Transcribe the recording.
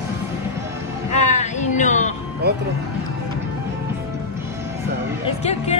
Ay, no. Otro. Sabía. Es que a qué